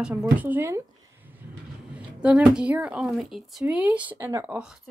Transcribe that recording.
Zijn borstels in. Dan heb ik hier al mijn etuis. En daarachter.